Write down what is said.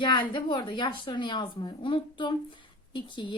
Geldi. Bu arada yaşlarını yazmayı unuttum. 2,